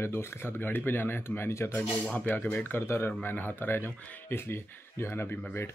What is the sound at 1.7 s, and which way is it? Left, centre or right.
Speech, centre.